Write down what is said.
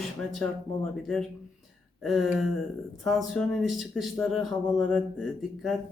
Düşme, çarpma olabilir. Tansiyon iniş çıkışları, havalara dikkat.